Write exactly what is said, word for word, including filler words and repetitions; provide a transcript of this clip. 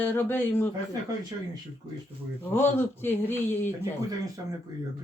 Роби йому Та це хай що він шуткує з тобою. голубці гріє і те. Та нікуди він сам не поїде.